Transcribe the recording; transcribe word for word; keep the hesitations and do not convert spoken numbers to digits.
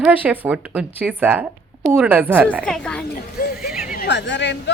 पंधराशे फूट उंचीचा पूर्ण झालाय. माझा रेनकोट.